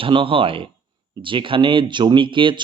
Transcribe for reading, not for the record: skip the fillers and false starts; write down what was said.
বোঝানো হয় যেখানে জমিকে।